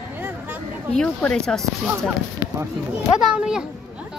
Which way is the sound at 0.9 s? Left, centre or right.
Centre.